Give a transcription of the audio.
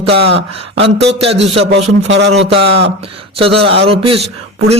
होता आणि तो त्या दिवसापासून फरार होता. सदर आरोपीस पुढील.